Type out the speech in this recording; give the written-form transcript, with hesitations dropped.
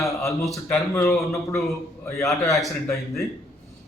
Almost term ఉన్నప్పుడు ఈ auto accident అయింది.